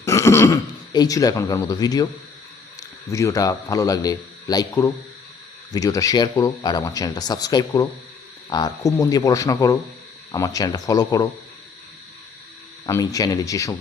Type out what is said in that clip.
এই ছিল এখনকার মতো ভিডিও। ভিডিওটা ভালো লাগলে লাইক করো, ভিডিওটা শেয়ার করো, আর আমার চ্যানেলটা সাবস্ক্রাইব করো। আর খুব মন দিয়ে পড়াশোনা করো, আমার চ্যানেলটা ফলো করো। আমি চ্যানেলে যেসব